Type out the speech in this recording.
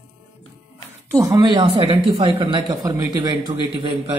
तो हमें यहाँ से आइडेंटिफाई करना है कि अफर्मेटिव है, इंट्रोगेटिव है,